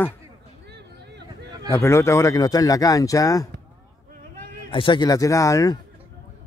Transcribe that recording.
La pelota ahora que no está en la cancha. Hay saque lateral.